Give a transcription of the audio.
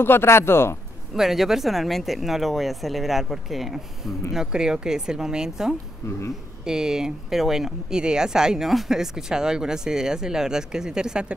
Truco trato. Bueno, yo personalmente no lo voy a celebrar porque no creo que es el momento. Pero bueno, ideas hay, ¿no? He escuchado algunas ideas y la verdad es que es interesante.